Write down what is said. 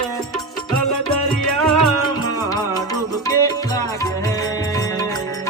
કલ દરિયામાં ડૂબકે લાગે.